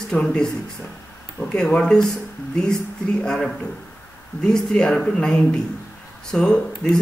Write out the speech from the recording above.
26. Okay, what is these three are up to? These three are up to 90. So this